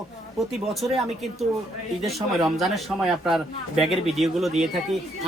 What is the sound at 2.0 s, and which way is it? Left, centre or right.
Speech, centre.